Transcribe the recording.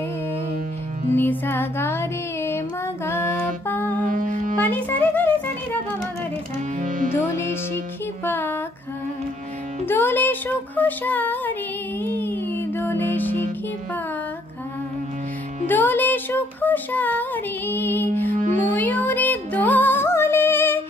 নিসা গারে মগা পা পানি সারে গারে সা নি ধা পা মা গা রে সা। দোলে শিখি পাখা দোলে সুখ সারি, দোলে শিখি পাখা দোলে সুখ সারি, ময়ূরী দোলে।